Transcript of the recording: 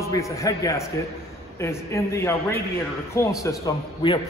Me it's a head gasket, is in the radiator, the cooling system, we have